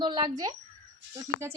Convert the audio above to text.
লাগছে। তো ঠিক আছে।